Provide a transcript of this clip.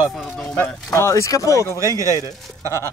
Verdomme. Oh, is kapot. Ben ik overheen gereden.